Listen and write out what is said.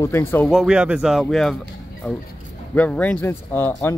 Thing. So what we have is we have arrangements on.